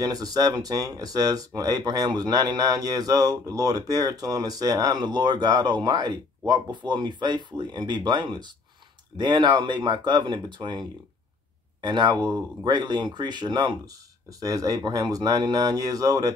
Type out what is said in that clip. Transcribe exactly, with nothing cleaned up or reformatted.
Genesis seventeen, it says, when Abraham was ninety-nine years old, the Lord appeared to him and said, I am the Lord God Almighty. Walk before me faithfully and be blameless. Then I'll make my covenant between you, and I will greatly increase your numbers. It says Abraham was ninety-nine years old at